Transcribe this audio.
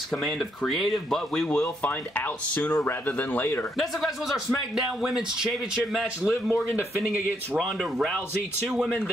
Command of creative, but we will find out sooner rather than later. Next up, guys, was our SmackDown Women's Championship match. Liv Morgan defending against Ronda Rousey. Two women.